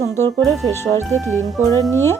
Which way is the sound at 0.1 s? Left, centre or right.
Centre.